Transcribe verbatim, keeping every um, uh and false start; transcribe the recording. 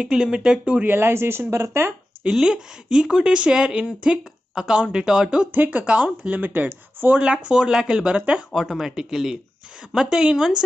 Limited to realisation ಬರುತ್ತೆ. ಇಲ್ಲಿ equity share in Thick account debtor to Thick account limited four lakh four lakh ಇಲ್ಲಿ ಬರುತ್ತೆ automatically. ಮತ್ತು ಇನ್ ಒಂದು.